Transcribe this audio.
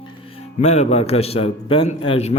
Merhaba arkadaşlar, ben Ercüment.